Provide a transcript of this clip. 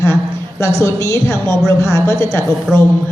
หลักสูตรนี้ทางม.บูรพาก็จะจัดอบรม